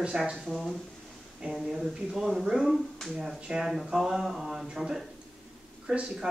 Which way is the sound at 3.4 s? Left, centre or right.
Centre.